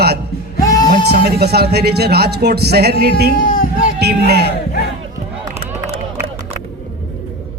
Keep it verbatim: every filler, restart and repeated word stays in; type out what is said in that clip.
મંચ સામેથી પસાર થઈ રહી છે રાજકોટ શહેરની ટીમ. ટીમને.